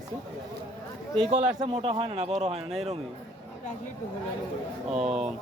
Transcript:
এই কলা আসছে মোটা হয় না, না বড় হয় না, না এরমই? ও।